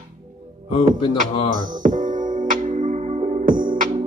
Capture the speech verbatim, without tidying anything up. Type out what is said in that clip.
Hope in the heart.